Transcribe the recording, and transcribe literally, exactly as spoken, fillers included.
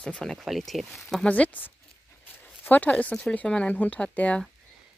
Von der Qualität. Mach mal Sitz. Vorteil ist natürlich, wenn man einen Hund hat, der